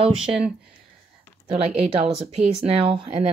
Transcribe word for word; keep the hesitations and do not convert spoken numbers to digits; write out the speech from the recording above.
Lotion. They're like eight dollars a piece now. And then